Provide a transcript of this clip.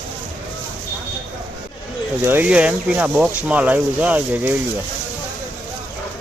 તો જોઈ લ્યો, એમપીના બોક્સમાં લાવ્યું છે આજે, જોઈ લ્યો.